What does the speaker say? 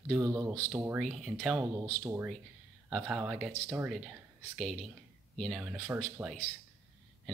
Do a little story and tell a little story of how I got started skating, you know, in the first place. And